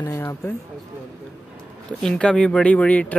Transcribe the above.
है यहाँ पे। तो इनका भी बड़ी बड़ी ट्रक।